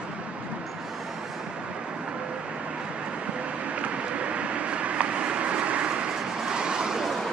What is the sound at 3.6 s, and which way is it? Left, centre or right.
Vehicle, right.